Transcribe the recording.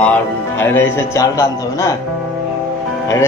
আর fried রাইসের চালটা আনতে হবে না? ফ্রাইড।